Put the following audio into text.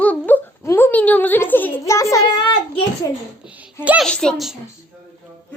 Bu videomuzu bitirdikten sonra Videoya geçelim. Geçtik.